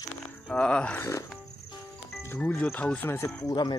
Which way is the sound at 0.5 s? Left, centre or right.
Centre.